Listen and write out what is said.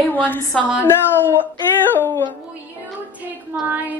One sod. No, ew. Will you take mine?